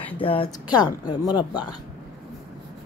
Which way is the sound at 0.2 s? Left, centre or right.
Left.